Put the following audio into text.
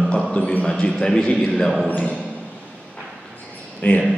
Qattu bima ji'ta bihi illa udi. Iya.